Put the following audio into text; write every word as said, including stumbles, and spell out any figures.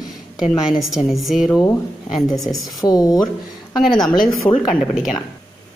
Ten minus ten is zero and this is four. അങ്ങനെ നമ്മൾ ഇത് ഫുൾ കണ്ടുപിടിക്കണം.